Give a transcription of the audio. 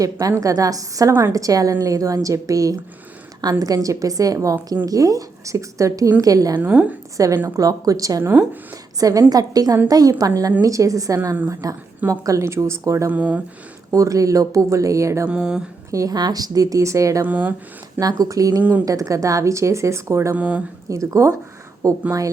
చెప్పాను కదా అస్సలు వంట చేయాలని లేదు అని చెప్పి, అందుకని చెప్పేసి వాకింగ్కి 6:13కి వెళ్ళాను. 7 o'clockకి వచ్చాను. 7:30కి అంతా ఈ పనులన్నీ చేసేసాను అనమాట. మొక్కల్ని చూసుకోవడము, ఉర్లిలో పువ్వులు వేయడము, ఈ హ్యాష్ది తీసేయడము, నాకు క్లీనింగ్ ఉంటుంది కదా అవి చేసేసుకోవడము. ఇదిగో ఉప్మా.